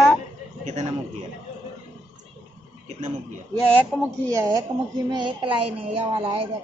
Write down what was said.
कितना मुखी है? कितना मुखी है? ये एक मुखी है, एक मुखी में एक लाइन है, ये वाला है।